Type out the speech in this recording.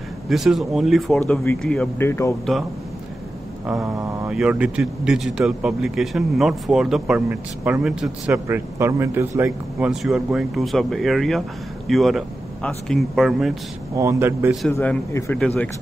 This is only for the weekly update of the your digital publication, not for the permits. Permits is separate. Permit is like once you are going to sub area, you are asking permits on that basis, and if it is